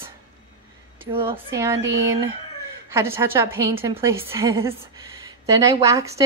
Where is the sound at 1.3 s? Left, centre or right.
Centre.